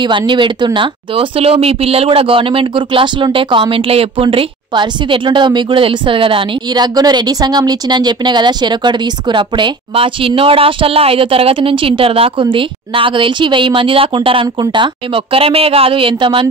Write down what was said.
ఇవన్నీ పెడుతున్నా. దోస్తులు, మీ పిల్లలు కూడా గవర్నమెంట్ గురుకులాస్టులు ఉంటే కామెంట్లో చెప్పుండ్రి, పరిస్థితి ఎట్లుంటుందో మీకు కూడా తెలుస్తుంది కదా అని. ఈ రగ్గును రెడ్డి సంఘంలో ఇచ్చినని చెప్పినా కదా, చెరొకటి తీసుకురు. అప్పుడే మా చిన్నోడు హాస్టల్లో 5వ తరగతి నుంచి ఇంటర్ దాకా ఉంది. నాకు తెలిసి 1000 మంది దాకా ఉంటారు అనుకుంటా. మేము ఒక్కరమే కాదు, ఎంతమంది.